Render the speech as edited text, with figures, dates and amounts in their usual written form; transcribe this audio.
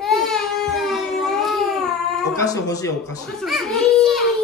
お菓子欲しい、お菓子。